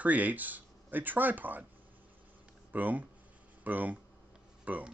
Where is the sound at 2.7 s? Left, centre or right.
Right.